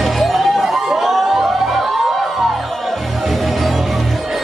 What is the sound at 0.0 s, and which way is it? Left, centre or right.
Music, centre.